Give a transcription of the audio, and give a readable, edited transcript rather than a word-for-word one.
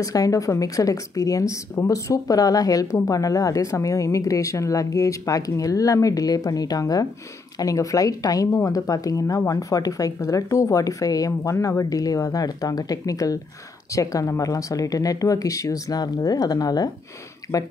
It's kind of a mixed experience. ரொம்ப சூப்பராகலாம் ஹெல்ப்பும் பண்ணலை. அதே சமயம் immigration, luggage, packing எல்லாமே டிலே பண்ணிட்டாங்க. அண்ட் எங்கள் ஃப்ளைட் டைமும் வந்து பார்த்திங்கன்னா 1:45 பதிலாக 2:45 AM, 1 hour டிலேவாக தான் எடுத்தாங்க. டெக்னிக்கல் செக் அந்த மாதிரிலாம் சொல்லிவிட்டு நெட்ஒர்க் இஷ்யூஸ்லாம் இருந்தது அதனால். பட்.